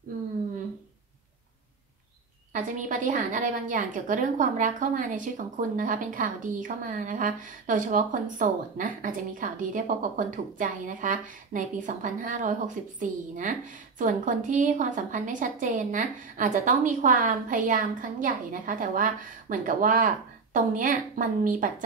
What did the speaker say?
อาจจะมีปาฏิหาริย์อะไรบางอย่างเกี่ยวกับเรื่องความรักเข้ามาในชีวิตของคุณนะคะ เป็นข่าวดีเข้ามานะคะ โดยเฉพาะคนโสดนะ อาจจะมีข่าวดีได้พบกับคนถูกใจนะคะ ในปี 2564 นะ ส่วนคนที่ความสัมพันธ์ไม่ชัดเจนนะ อาจจะต้องมีความพยายามครั้งใหญ่นะคะ แต่ว่าเหมือนกับว่าตรงเนี้ยมันมีปัจจัย